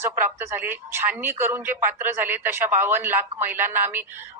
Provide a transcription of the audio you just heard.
प्राप्त झाले, छाननी करून जे पात्र झाले तशा 52 लाख महिलांना आम्ही.